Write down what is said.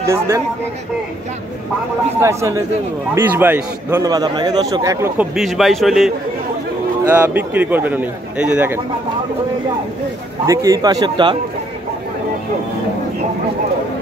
বেচবেন? 20-22। ধন্যবাদ আপনাকে। দর্শক 1,20,000-22 হইলে বিক্রি করবেন উনি। এই যে দেখেন, দেখি এই পাশেরটা।